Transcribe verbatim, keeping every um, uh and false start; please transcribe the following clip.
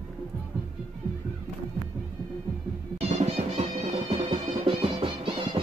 (no speech)